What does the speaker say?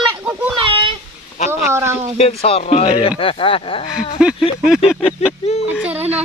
Nek kukune. Oh, ora ngomong. Soro ya. Ajaran.